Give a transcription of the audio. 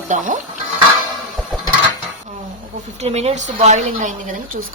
ఒక 15 minutes boiling అయింది కదండి, చూసుకో.